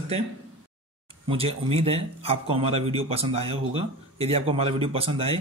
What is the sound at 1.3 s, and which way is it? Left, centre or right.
Speech, centre.